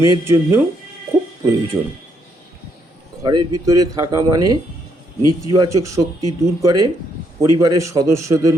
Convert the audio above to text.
ঘুমের জন্যেও খুব প্রয়োজন। ঘরের ভিতরে থাকা মানে নেতিবাচক শক্তি দূর করে, পরিবারের সদস্যদের।